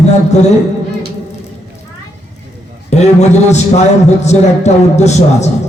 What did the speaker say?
মেহনত করে এই মজলিস কায়েম হচ্ছে, একটা উদ্দেশ্য আছে।